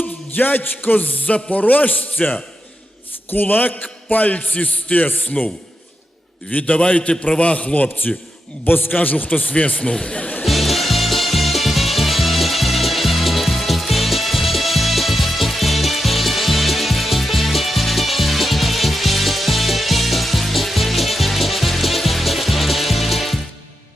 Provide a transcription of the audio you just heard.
Дядько з Запорожця в кулак пальці стиснув. Віддавайте права, хлопці, бо скажу, хто свиснув.